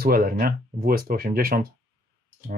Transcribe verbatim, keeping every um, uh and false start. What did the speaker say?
Weller, nie? W S P osiemdziesiąt.